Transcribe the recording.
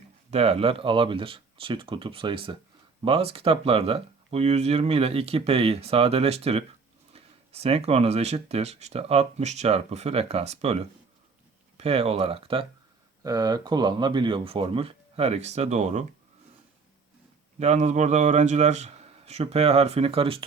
Değerler alabilir çift kutup sayısı. Bazı kitaplarda bu 120 ile 2P'yi sadeleştirip senkron hız eşittir işte 60 çarpı frekans bölü P olarak da kullanılabiliyor bu formül. Her ikisi de doğru. Yalnız burada öğrenciler şu P harfini karıştırıyor.